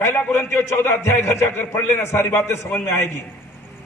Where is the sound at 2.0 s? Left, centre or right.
Left.